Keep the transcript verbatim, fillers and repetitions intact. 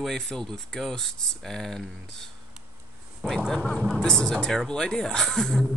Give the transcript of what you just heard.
Filled with ghosts and... Wait, that this is a terrible idea.